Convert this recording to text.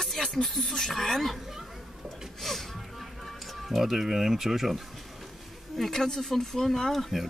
Erst musst du so schreien. Warte, wir nehmen zuschauen. Ja, kannst du von vorne auch. Ja.